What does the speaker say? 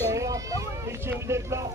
Et que vous êtes là.